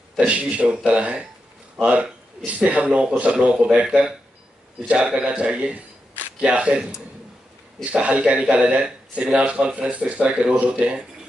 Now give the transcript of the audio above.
तशवीश में मुब्तला हैं और इस पर हम लोगों को, सब लोगों को बैठकर विचार करना चाहिए कि आखिर इसका हल क्या निकाला जाए। सेमिनार्स, कॉन्फ्रेंस तो इस तरह के रोज़ होते हैं।